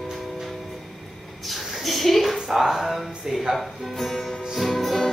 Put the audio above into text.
3 4ครับ